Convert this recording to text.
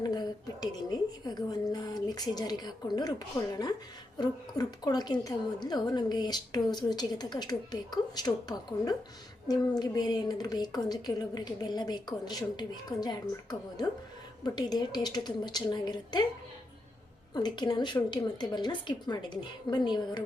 ಬಿಟ್ಟಿದ್ದೀನಿ. ಇವಾಗ ಒಂದು ಮಿಕ್ಸಿ ಜಾರಿಗೆ ಹಾಕ್ಕೊಂಡು ರುಬ್ಕೊಳ್ಳೋಣ. ರುಬ್ಕೊಳ್ಳೋಕ್ಕಿಂತ ಮೊದಲು ನಮಗೆ ಎಷ್ಟು ರುಚಿಗೆ ತಕ್ಕಷ್ಟು ಉಪ್ಪು ಬೇಕು ಅಷ್ಟು ಉಪ್ಪು ಹಾಕ್ಕೊಂಡು, ನಿಮಗೆ ಬೇರೆ ಏನಾದರೂ ಬೇಕು ಅಂದರೆ, ಕೆಲವೊಬ್ಬರಿಗೆ ಬೆಲ್ಲ ಬೇಕು ಅಂದರೆ, ಶುಂಠಿ ಬೇಕು ಅಂದರೆ ಆ್ಯಡ್ ಮಾಡ್ಕೋಬೋದು. ಬಟ್ ಇದೇ ಟೇಸ್ಟು ತುಂಬ ಚೆನ್ನಾಗಿರುತ್ತೆ. ಅದಕ್ಕೆ ನಾನು ಶುಂಠಿ ಮತ್ತು ಬೆಲ್ಲನ ಸ್ಕಿಪ್ ಮಾಡಿದ್ದೀನಿ. ಬನ್ನಿ ಇವಾಗ.